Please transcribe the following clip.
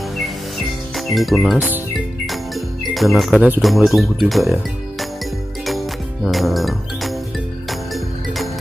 Ini tunas dan akarnya sudah mulai tumbuh juga ya. Nah.